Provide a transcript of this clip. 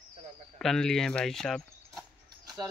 कर लिए हैं भाई साहब।